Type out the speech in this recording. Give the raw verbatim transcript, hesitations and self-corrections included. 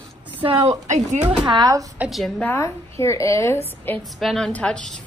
So I do have a gym bag. Here it is. It's been untouched.